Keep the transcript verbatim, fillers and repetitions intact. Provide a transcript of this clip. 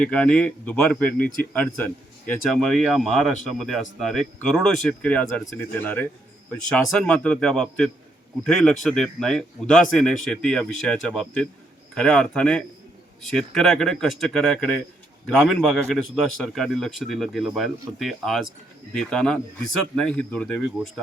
ठिकाणी दुबार पेरणीची अडचण याच्यामुळे या महाराष्ट्रामध्ये असणारे करोडो शेतकरी आज अडचणीत येणार आहे. पण शासन मात्र त्या बाबतीत कुठेही लक्ष देत नाही, उदासीन आहे शेती या विषयाच्या बाबतीत. खऱ्या अर्थाने शेतकऱ्याकडे, कष्टकऱ्याकडे, ग्रामीण भागाकडे सुद्धा सरकारने लक्ष दिलं गेलं पाहिजे, पण ते आज देताना दिसत नाही. ही दुर्दैवी गोष्ट.